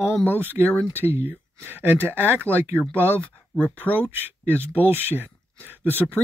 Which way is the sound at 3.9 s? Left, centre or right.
Right.